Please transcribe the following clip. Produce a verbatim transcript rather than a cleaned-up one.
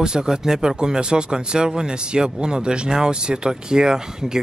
Kad neperku mėsos konservų, nes jie būna dažniausiai tokie.